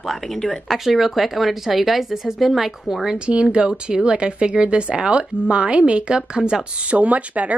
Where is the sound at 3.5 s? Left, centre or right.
Right.